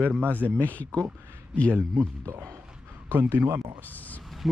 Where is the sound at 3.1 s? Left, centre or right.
Right.